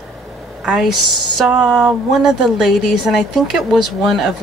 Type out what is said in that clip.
I saw one of the ladies, and I think it was one of